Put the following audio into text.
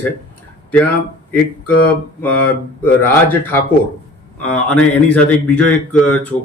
છે. ત્યાં એક રાજ ઠાકોર અને એની સાથે એક બીજો એક છોકરો.